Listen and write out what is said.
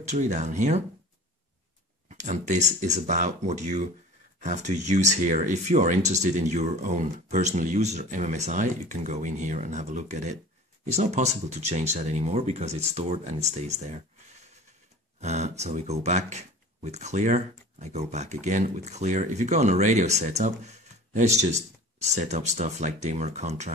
Down here, and this is about what you have to use here. If you are interested in your own personal user MMSI, you can go in here and have a look at it. It's not possible to change that anymore because it's stored and it stays there. So we go back with clear. I go back again with clear. If you go on a radio setup, let's just set up stuff like dimmer, contrast.